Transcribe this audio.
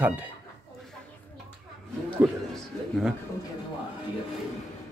Gut. Ne?